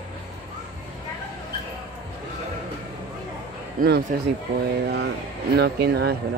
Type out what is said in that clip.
No sé si pueda. No aquí nada es.